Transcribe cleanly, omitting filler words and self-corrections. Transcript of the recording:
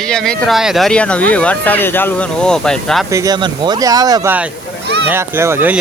મિત્રો, અહીંયા દરિયાનો વ્યૂ, વરસાદ ચાલુ છે ને. ઓ ભાઈ, ટ્રાફિક એમ મોજા આવે ભાઈ. નેક્સ્ટ લેવલ જોઈ.